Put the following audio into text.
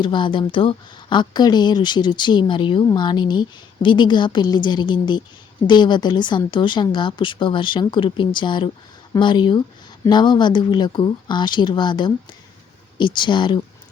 ఆశీర్వాదంతో అక్కడే ఋషి రుచి మరియు మానిని విధిగా పెళ్లి జరిగింది. దేవతలు సంతోషంగా పుష్పవర్షం కురిపించారు మరియు నవవధువులకు ఆశీర్వాదం ఇచ్చారు.